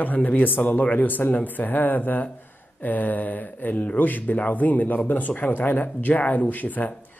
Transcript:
النبي صلى الله عليه وسلم في هذا العشب العظيم اللي ربنا سبحانه وتعالى جعله شفاء.